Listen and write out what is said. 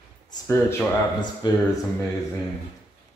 Spiritual atmosphere is amazing.